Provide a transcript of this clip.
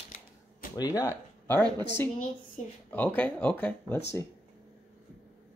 What do you got? All right, let's see. We need to see. Okay, let's see.